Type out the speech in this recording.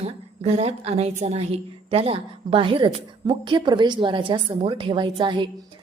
घरात आणायचा नाही, त्याला बाहेरच मुख्य प्रवेशद्वाराच्या समोर ठेवायचा आहे.